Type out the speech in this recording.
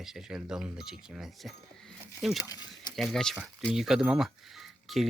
Arkadaşlar şöyle dalını da çekeyim ben size. Değil mi canım? Gel kaçma. Dün yıkadım ama kirli.